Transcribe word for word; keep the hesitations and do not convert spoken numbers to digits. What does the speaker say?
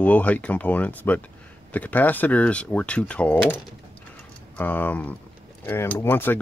Low height components, but the capacitors were too tall. Um, and once I